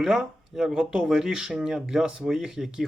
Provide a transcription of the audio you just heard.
Як готове рішення для своїх яких.